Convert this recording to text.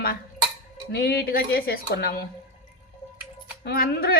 నీట్గా చేసేసుకున్నాము. అందరూ.